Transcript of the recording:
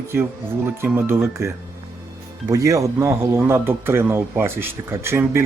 Вулики-медовики. Бо є одна головна доктрина у пасічника: чим більше